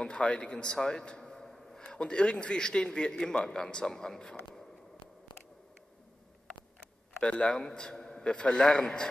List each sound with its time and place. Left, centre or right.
0.0 s a man's voice: left; by 1.8 s centre
1.8 s a man's voice: left
7.2 s a man's voice: left